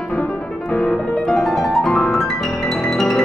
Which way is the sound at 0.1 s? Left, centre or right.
Centre.